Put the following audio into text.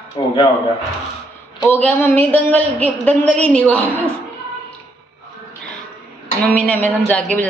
हो गया, हो गया। हो गया मम्मी, दंगल दंगल ही नहीं हुआ। मम्मी ने हमें समझा के।